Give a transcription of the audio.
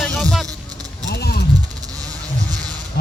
Ala.